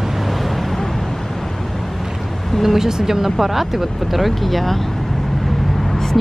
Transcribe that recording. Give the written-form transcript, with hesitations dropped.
Ну, мы сейчас идем на парад, и вот по дороге я